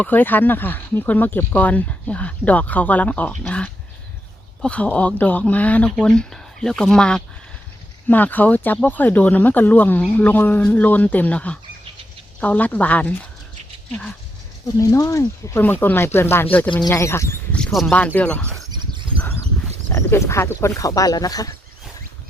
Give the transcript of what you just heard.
เคยทันนะคะ มีคนมาเก็บก่อนเนี่ยค่ะ ดอกเขากำลังออกนะคะ พอเขาออกดอกมานะคน แล้วก็หมาก หมากเขาจับบ่ค่อยโดนนะมันก็ร่วงลงโลนเต็มนะคะ เกาลัดหวาน นะคะต้นน้อยๆทุกคนเมืองต้นไม้เปื่อนบ้านเปรียวจะเป็นไงค่ะท่วมบ้านเปรียวเหรอ เดี๋ยวเปรียวจะพาทุกคนเข้าบ้านแล้วนะคะ